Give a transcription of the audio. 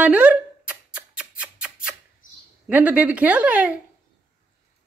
नूर गंदा बेबी खेल रहे हैं।